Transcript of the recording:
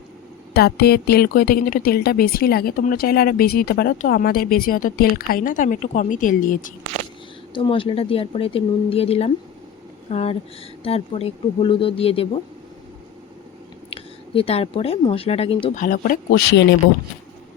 তাতে তেলকইতে কিন্তু একটু তেলটা বেশি লাগে, তোমরা চাইলে আরও বেশি দিতে পারো। তো আমাদের বেশি অত তেল খাই না, তাই আমি একটু কমই তেল দিয়েছি। তো মশলাটা দেওয়ার পরে এতে নুন দিয়ে দিলাম, আর তারপরে একটু হলুদও দিয়ে দেবো। দিয়ে তারপরে মশলাটা কিন্তু ভালো করে কষিয়ে নেব।